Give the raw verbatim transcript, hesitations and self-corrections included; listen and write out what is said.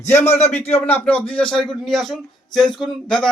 যে মালটা বিক্রি হবে না, আপনি অদৃশ্য শাড়িগুলো নিয়ে আসুন, চেঞ্জ করুন দাদা।